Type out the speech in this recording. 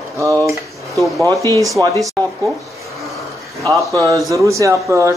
तो बहुत ही स्वादिष्ट आपको, आप ज़रूर से आप।